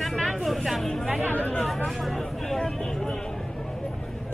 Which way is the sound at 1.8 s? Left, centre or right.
Centre.